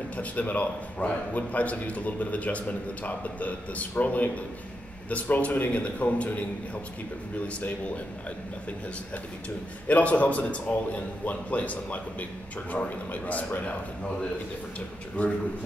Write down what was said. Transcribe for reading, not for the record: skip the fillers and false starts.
Touched them at all. Right. Wood pipes have used a little bit of adjustment at the top, but the scrolling, the scroll tuning and the comb tuning helps keep it really stable, and nothing has had to be tuned. It also helps that it's all in one place, unlike a big church organ that might be spread out in different temperatures. Very good.